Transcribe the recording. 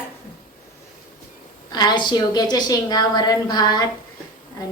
आज शेवग्याच्या शेंगा, वरण भात.